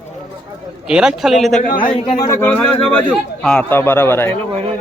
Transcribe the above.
કેરા જ ખાલી લીધા કે? હા, તો બરાબર.